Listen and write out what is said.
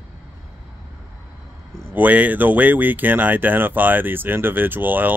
The way we can identify these individual